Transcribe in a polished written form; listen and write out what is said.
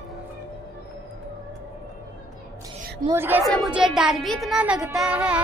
मुर्गे से मुझे डर भी इतना लगता है।